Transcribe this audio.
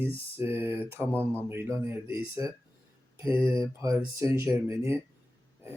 Tam anlamıyla neredeyse Paris Saint-Germain'i.